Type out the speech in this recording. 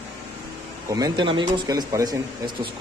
Comenten, amigos, qué les parecen estos.